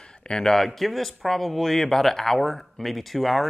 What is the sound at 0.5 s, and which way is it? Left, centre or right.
Speech, centre.